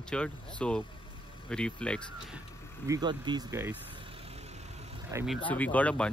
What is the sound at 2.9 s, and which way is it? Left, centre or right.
Speech, centre.